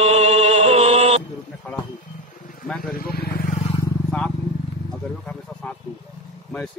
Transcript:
के रूप में खड़ा हूँ। मैं गरीबों के साथ हूँ और गरीबों का हमेशा साथ दूंगा। मैं इसी।